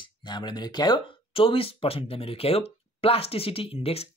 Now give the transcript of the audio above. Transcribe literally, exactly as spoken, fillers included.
यहाँबाट मेरो के आयो? चौबिस पर्सेन्ट मेरो के आयो? Plasticity index.